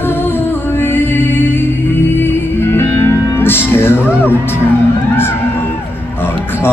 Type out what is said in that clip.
The skeletons of our.